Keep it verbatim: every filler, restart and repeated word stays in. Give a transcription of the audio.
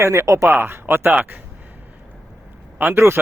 Опа, отак. Андрюша.